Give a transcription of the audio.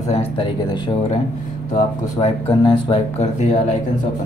इस तरीके से शो हो रहे हैं। तो आपको स्वाइप करना है, स्वाइप करते ही आल आइकन्स ओपन।